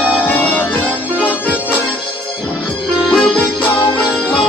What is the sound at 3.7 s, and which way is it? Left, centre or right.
Music, left.